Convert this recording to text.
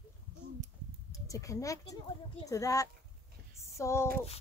To connect to that soul.